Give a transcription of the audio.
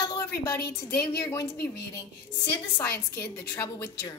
Hello everybody, today we are going to be reading Sid the Science Kid, The Trouble with Germs.